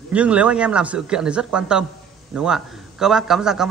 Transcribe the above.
Nhưng nếu anh em làm sự kiện thì rất quan tâm, đúng không ạ? Các bác cắm ra cắm.